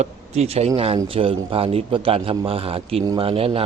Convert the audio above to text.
ที่ใช้งานเชิงพาณิชย์เพื่อการทำมาหากินมาแนะนำ